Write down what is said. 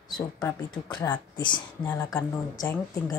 Subscribe itu gratis, nyalakan lonceng, tinggal.